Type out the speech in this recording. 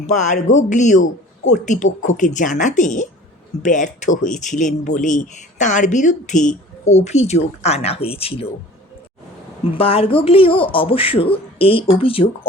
বার্গোগ্লিও কর্তৃপক্ষকে জানাতে ব্যর্থ হয়েছিলেন বলে তার বিরুদ্ধে অভিযোগ আনা হয়েছিল। বার্গোগ্লিও অবশ্য এই অভিযোগ